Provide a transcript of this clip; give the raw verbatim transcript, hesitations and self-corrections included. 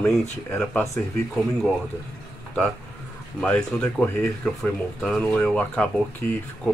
Era para servir como engorda, tá? Mas no decorrer que eu fui montando, eu acabou que ficou.